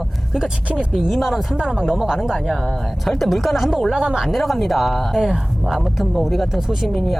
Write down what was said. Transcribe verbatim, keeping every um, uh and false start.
그러니까 치킨이 이만 원, 삼만 원 막 넘어가는 거 아니야. 절대 물가는 한번 올라가면 안 내려갑니다. 에휴, 뭐 아무튼 뭐 우리 같은 소시민이.